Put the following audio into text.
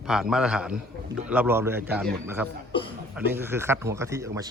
ผ่านมาตรฐานรับรองโดยอาจารย์หมดนะครับ อันนี้ก็คือคัดหัวกะทิออกมา